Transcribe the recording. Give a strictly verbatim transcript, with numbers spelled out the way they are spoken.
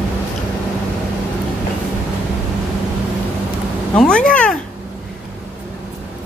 Amoy na!